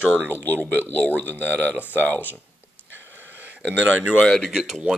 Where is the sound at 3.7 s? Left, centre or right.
Right.